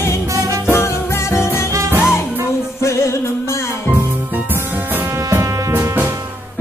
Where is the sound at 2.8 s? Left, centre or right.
Left.